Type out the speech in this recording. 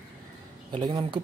അല്ലെങ്കിൽ നമുക്ക്